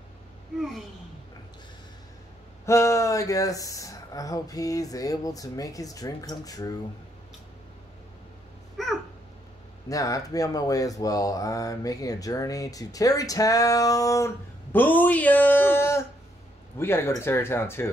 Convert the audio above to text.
I guess I hope he's able to make his dream come true. Now, I have to be on my way as well. I'm making a journey to Tarrey Town. Booyah! We gotta go to Tarrey Town too.